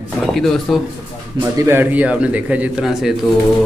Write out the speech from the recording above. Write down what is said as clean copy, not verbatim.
बाकी दोस्तों मादी बैठ गई, आपने देखा जिस तरह से, तो।